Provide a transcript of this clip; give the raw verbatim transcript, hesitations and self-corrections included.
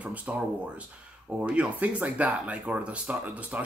From Star Wars, or you know, things like that, like, or the Star the Star.